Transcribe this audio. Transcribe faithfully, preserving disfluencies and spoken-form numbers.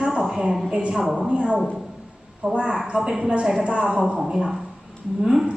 ค่าตอบแทนเอลิชาบอกว่าไม่เอา เพราะว่าเขาเป็นผู้รับใช้พระเจ้าเขาขอไม่รับอืม